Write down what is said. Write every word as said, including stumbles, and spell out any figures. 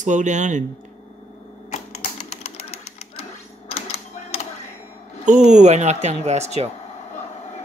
Slow down and... Ooh, I knocked down Glass Joe.